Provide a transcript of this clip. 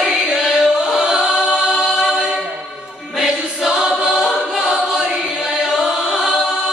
Među sobom govorile.